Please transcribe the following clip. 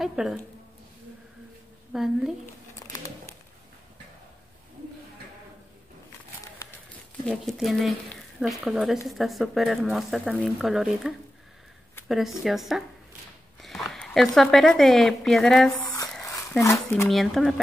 Ay, perdón. Vanley. Y aquí tiene los colores, está súper hermosa, también colorida, preciosa. El swap era de piedras de nacimiento, me parece.